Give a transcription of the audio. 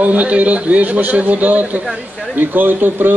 Вълните и раздвижваше водата, и който пръв.